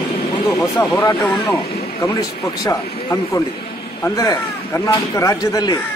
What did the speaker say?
ಒಂದು ಹೊಸ ಹೋರಾಟವನ್ನು ಕಮ್ಯುನಿಸ್ಟ್ ಪಕ್ಷ ಹಮ್ಮಿಕೊಂಡಿದೆ. ಅಂದರೆ ಕರ್ನಾಟಕ ರಾಜ್ಯದಲ್ಲಿ.